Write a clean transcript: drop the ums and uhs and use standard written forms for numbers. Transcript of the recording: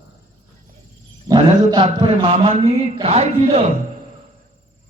माझ्याचं तात्पर्य, मामांनी काय दिलं?